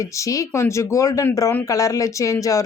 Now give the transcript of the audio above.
கொஞ்சம் golden brown கலரில் change ஆகிற.